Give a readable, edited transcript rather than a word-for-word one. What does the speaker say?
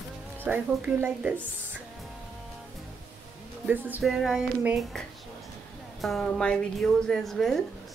So I hope you like this. This is where I make my videos as well.